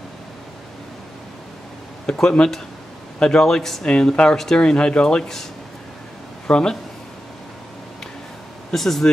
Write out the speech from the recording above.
equipment hydraulics and the power steering hydraulics from it. This is the